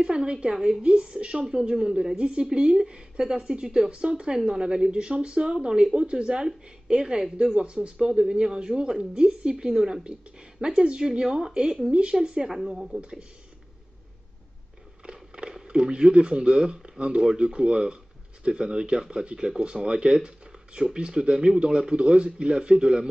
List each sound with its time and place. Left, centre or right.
0.0 s a woman's voice: right
2.1 s a woman's voice: right
7.5 s a woman's voice: right; by 13.0 s centre
15.3 s a woman's voice: right